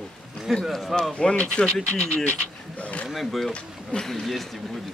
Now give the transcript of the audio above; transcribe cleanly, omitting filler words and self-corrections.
Он все-таки есть. Да, он и был, он и есть и будет.